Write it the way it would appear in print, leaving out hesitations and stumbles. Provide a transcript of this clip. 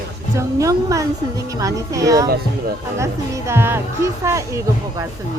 정영만 선생님 아니세요? 네, 맞습니다. 반갑습니다. 기사 읽어보고 왔습니다.